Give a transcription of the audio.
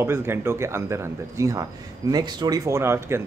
24 घंटों के अंदर अंदर। जी हाँ, नेक्स्ट 24 आवर्स के अंदर।